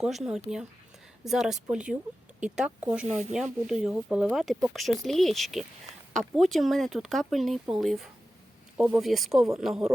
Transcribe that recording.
Кожного дня. Зараз полью і так кожного дня буду його поливати, поки що з лієчки, а потім в мене тут капельний полив. Обов'язково на город.